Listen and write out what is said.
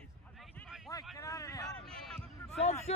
White, get out of there. Substitute.